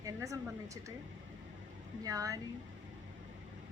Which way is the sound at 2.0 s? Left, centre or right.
Centre.